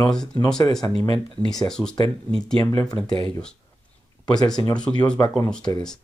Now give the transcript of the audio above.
No se desanimen, ni se asusten, ni tiemblen frente a ellos, pues el Señor su Dios va con ustedes.